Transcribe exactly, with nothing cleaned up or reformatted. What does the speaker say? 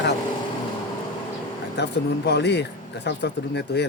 ครับอืมอ่าสนับสนุนพอลลี่ก็สนับสนุนในตัวเอง